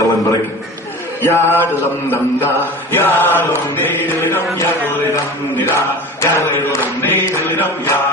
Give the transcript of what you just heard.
Limerick. Ja, dum dum da, ja, dum dee dum, ja, dum dee da, ja, dum dee dum, ja.